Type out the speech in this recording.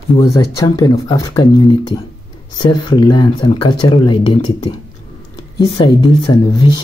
He was a champion of African unity, self-reliance and cultural identity. His ideals and vision.